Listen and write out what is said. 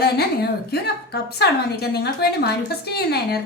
തന്നെ നിങ്ങൾ queen of cups ആണ് വന്നിരിക്കുന്നത്. നിങ്ങൾക്ക് വേണ്ടി മാനിഫെസ്റ്റ് ചെയ്യുന്ന എനർജി.